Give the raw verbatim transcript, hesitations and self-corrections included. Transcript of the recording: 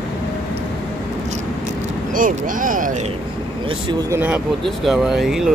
All right. Let's see what's gonna happen with this guy right here. He looks